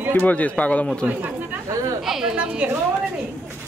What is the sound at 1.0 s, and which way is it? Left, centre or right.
Speech, right.